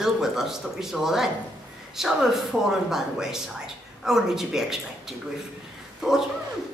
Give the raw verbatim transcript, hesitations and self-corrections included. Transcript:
Still with us that we saw then. Some have fallen by the wayside, only to be expected. We've thought, hmm,